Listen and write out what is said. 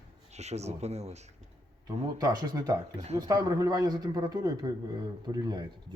Що щось зупинилось. Тому так, щось не так. Тобто, ну, ставимо регулювання за температурою і порівняєте тоді.